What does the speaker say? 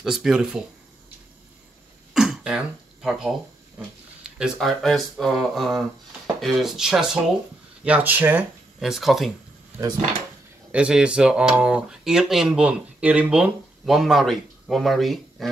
It's beautiful. And purple. Is 채소, 야채 is cutting. It is 1인분, 1인분, one 마리, one 마리.